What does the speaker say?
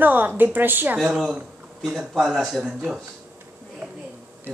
Depressed siya. Pero pinagpala siya ng Diyos. Amen.